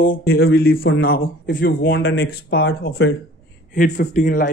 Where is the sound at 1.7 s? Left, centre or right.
Left.